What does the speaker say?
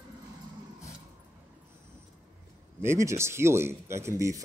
Maybe just healing. That can be